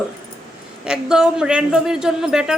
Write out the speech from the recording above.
একদম র্যান্ডমের জন্য বেটার।